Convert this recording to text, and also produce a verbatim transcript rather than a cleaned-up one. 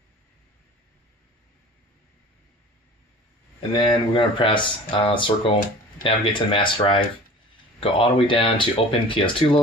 And then we're gonna press uh, circle, navigate to the mass drive, go all the way down to open P S two.